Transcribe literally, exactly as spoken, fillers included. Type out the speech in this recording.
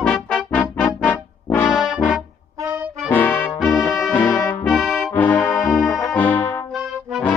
(no speech)